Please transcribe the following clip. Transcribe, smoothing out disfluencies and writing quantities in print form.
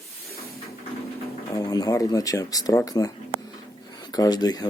Авангардна чи абстрактна. Кожний.